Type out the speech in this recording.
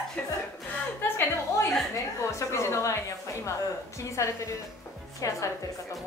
確かにでも多いですね。こう食事の前にやっぱ今気にされてる、ケアされてる方も。